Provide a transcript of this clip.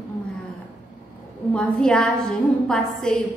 Uma viagem, um passeio.